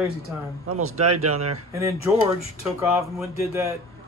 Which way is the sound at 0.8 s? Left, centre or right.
Right.